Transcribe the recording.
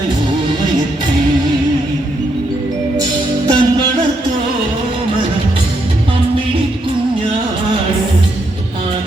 ഓർമ്മയെത്തി. തൻവളർത്തോമന അമ്മിണിക്കുഞ്ഞാട്.